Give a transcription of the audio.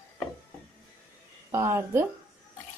ಪಾಡ್ದು.